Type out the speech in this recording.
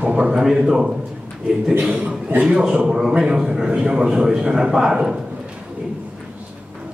Comportamiento curioso, por lo menos, en relación con su adhesión al paro.